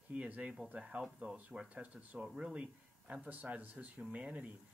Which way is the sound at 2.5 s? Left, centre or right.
Centre.